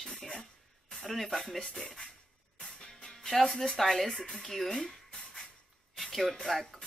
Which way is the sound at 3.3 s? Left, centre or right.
Centre.